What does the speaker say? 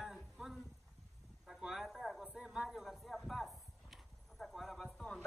Kuu ntakua'a ta José Mario García Paz, kuu ntakua'a ra bastón.